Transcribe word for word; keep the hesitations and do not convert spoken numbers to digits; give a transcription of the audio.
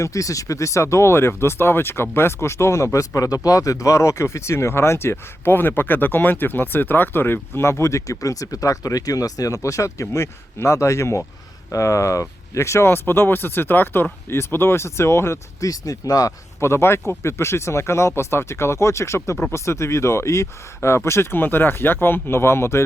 тисяч п'ятдесят доларів, доставочка безкоштовна, без передоплати, два роки офіційної гарантії, повний пакет документів на цей трактор і на будь-який, в принципі, трактор, який у нас є на площадці, ми надаємо. Е, якщо вам сподобався цей трактор і сподобався цей огляд, тисніть на вподобайку, підпишіться на канал, поставте колокольчик, щоб не пропустити відео, і е, пишіть в коментарях, як вам нова модель.